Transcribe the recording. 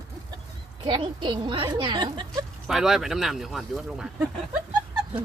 แข็งเก่งมากอย่าง ไฟลอยไปน้ำน้ำเนี่ยหอดอยู่ลงมา